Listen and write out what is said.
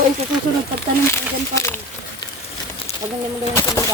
Ay, sa susunod, pagtanim, nandyan pa rin. Pag hindi mo daw yung.